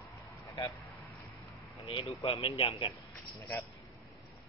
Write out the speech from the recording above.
นะครับ อันนี้ดูความแม่นยำกันนะครับ